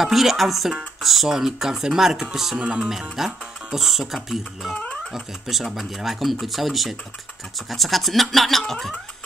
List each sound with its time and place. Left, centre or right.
0.0 s speech: centre
2.5 s speech: centre
3.2 s speech: centre